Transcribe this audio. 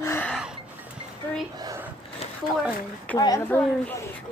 3, 4. All right, I'm gonna be.